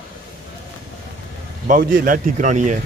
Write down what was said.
बाबू जी light ठीक करानी है।